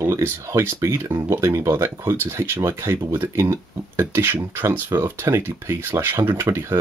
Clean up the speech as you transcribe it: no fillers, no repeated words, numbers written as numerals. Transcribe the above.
Is high speed, and what they mean by that in quotes is HDMI cable with in addition transfer of 1080p/120Hz.